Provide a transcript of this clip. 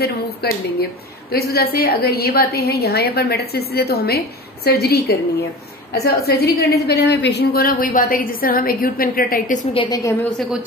Remove कर देंगे। तो इस वजह से अगर ये बातें हैं, यहाँ पर मेटास्टेसिस है तो हमें सर्जरी करनी है। अच्छा, सर्जरी करने से पहले हमें पेशेंट को ना वही बात है कि जिस तरह हम एक्यूट पेनक्रियाटाइटिस में कहते हैं कि हमें उसे कुछ